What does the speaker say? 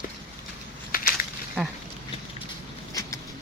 อ่ะ